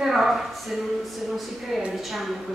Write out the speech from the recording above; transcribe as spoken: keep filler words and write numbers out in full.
Però se non, se non si crea, diciamo,